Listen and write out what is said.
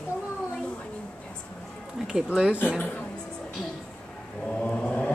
I keep losing him.